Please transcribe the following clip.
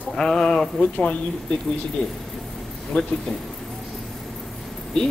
Which one you think we should get? What you think? These.